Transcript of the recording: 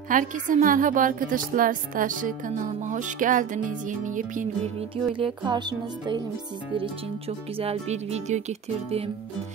Herkese merhaba arkadaşlar. Star kanalıma hoş geldiniz. Yepyeni bir video ile karşınızdayım. Sizler için çok güzel bir video getirdim.